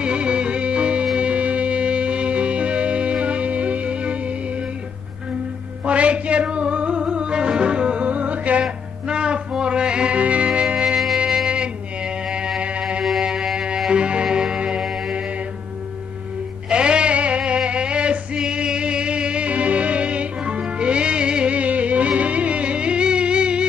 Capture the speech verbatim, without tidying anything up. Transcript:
Φορέ και ρούχα να φορένε. Εσύ.